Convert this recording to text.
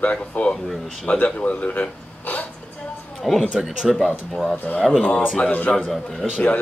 Back and forth. Real shit. I definitely want to live here. I want to take a trip out to Morocco. I really want to see how it is out there. That shit.